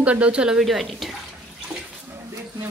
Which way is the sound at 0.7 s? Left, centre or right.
Centre.